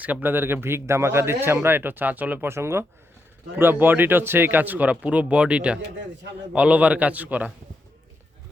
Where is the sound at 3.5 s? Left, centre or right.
Right.